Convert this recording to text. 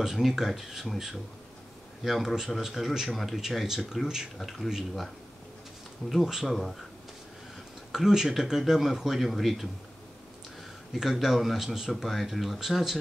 Вникать в смысл. Я вам просто расскажу, чем отличается ключ от ключ 2. В двух словах. Ключ – это когда мы входим в ритм. И когда у нас наступает релаксация,